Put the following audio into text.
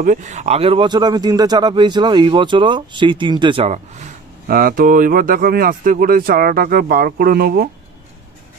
আগের বছর আমি তিনটে চারা পেয়েছিলাম, এই বছরও সেই তিনটে চারা। তো এবার দেখো আমি আস্তে করে চারাটাকে বার করে নেবো।